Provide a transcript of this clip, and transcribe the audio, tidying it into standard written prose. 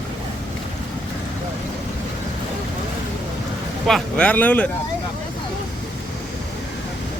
பா, வேற லெவலு.